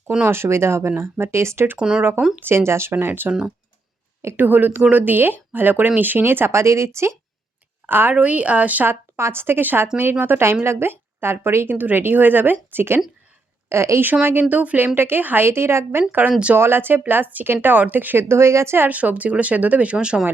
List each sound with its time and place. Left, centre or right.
0.3 s speech: right
1.8 s speech: centre
2.4 s speech: right
2.9 s a woman's voice: right
4.4 s a woman's voice: right
7.9 s a woman's voice: right
8.1 s speech: right
9.1 s a woman's voice: right
13.7 s speech: right
14.0 s a woman's voice: right
15.4 s a woman's voice: right
18.9 s speech: right